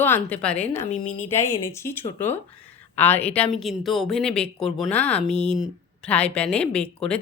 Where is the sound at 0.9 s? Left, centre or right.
Left.